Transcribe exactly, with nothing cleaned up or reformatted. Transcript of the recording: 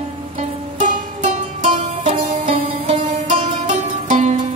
(no speech)